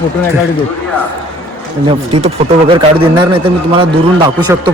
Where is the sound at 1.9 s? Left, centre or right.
Centre.